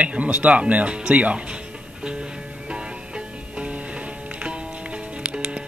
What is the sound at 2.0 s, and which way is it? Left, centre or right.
Music, centre.